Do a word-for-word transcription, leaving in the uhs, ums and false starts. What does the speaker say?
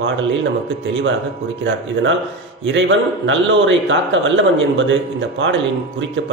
பாடலில் நமக்கு தெளிவாக குறிக்கிறார். இதனால் இறைவன் நல்லோரை காக்க வல்லவன் என்பது இந்த பாடலின் குறிக்கப்பட்ட.